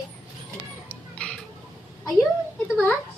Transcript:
Ayun, ito ba?